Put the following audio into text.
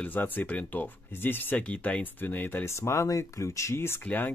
Реализации принтов. Здесь всякие таинственные талисманы, ключи, склянки.